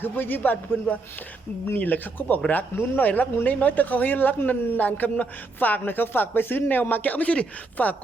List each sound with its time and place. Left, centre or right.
0.0 s a man's voice: left